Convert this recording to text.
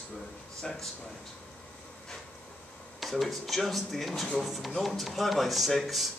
Sec squared. So it's just the integral from 0 to pi by 6.